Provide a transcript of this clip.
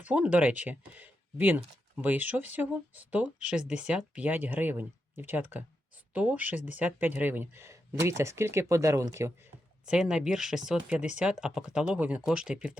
Парфум, до речі, він вийшов всього 165 гривень. Дівчатка, 165 гривень. Дивіться, скільки подарунків. Цей набір 650, а по каталогу він коштує.